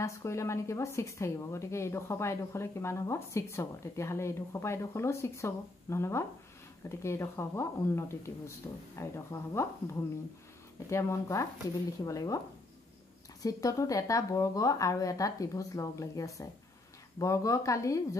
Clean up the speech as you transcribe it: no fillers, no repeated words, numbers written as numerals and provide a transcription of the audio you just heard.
কৰিলে মানে কি হ'ব? 6 থাকিব। গতিকে এইডোখৰ পৰা এইডোখৰলৈ কিমান হ'ব? 6 হ'ব। তেতিয়াহ'লে এইডোখৰ পৰা এইডোখৰলৈও 6 হ'ব, নহয়নে বাৰু? গতিকে এইডোখৰ হ'ব উন্নতি ত্ৰিভুজটো আৰু এইডোখৰ হ'ব ভূমি। এতিয়া মন কৰা, কি বুলি লিখিব লাগিব? চিত্ৰটোত এটা বৰ্গ আৰু এটা ত্ৰিভুজ লগ লাগি আছে। বৰ্গৰ কালি।